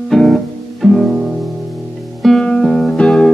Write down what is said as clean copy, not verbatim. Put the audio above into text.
(no speech)